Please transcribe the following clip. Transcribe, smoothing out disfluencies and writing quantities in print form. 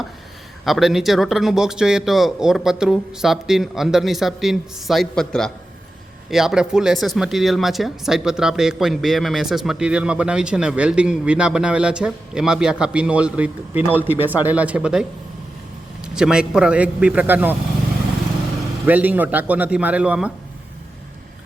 આપણે નીચે રોટરનું બોક્સ જોઈએ તો ઓર પતરું, સાપટીન, અંદરની સાપટીન, સાઈડ પતરા એ આપણે ફૂલ એસએસ મટીરિયલમાં છે. સાઈડ પતરા આપણે 1.2 mm એસએસ મટીરિયલમાં બનાવી છે અને વેલ્ડિંગ વિના બનાવેલા છે. એમાં બી આખા પિનહોલથી બેસાડેલા છે બધાય, જેમાં એક બી પ્રકારનો વેલ્ડિંગનો ટાંકો નથી મારેલો આમાં.